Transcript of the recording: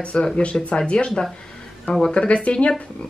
Вешается одежда. Вот. Когда гостей нет,